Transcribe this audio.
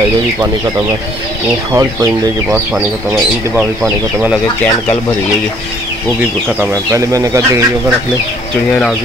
इधर भी पानी ख़त्म है, वो हर परिंदे के पास पानी ख़त्म है, इनके पास भी पानी ख़त्म है। लगे कैन कल भरी है ये, वो भी ख़त्म है। पहले मैंने कहा चिड़ियों का रख ले, चिड़िया।